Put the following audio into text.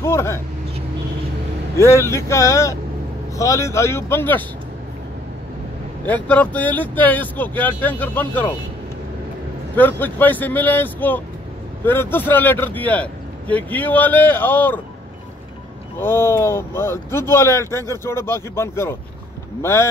हैं। ये लिखा है खालिद अयूब बंगश। एक तरफ तो ये लिखते हैं इसको कि यार टैंकर बंद करो, फिर कुछ पैसे मिले इसको, फिर दूसरा लेटर दिया है कि घी वाले और दूध वाले टैंकर छोड़ो, बाकी बंद करो। मैं।